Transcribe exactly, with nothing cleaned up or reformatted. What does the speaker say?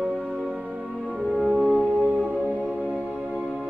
(no speech)